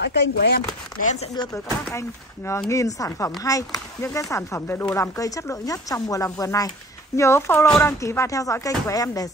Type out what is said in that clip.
Kênh của em để em sẽ đưa tới các bác anh nghìn sản phẩm hay, những cái sản phẩm về đồ làm cây chất lượng nhất trong mùa làm vườn này. Nhớ follow, đăng ký và theo dõi kênh của em để.